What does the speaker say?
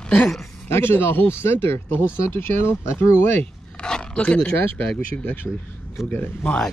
Actually, the whole center channel, I threw away. It's in the trash bag. We should actually go get it. My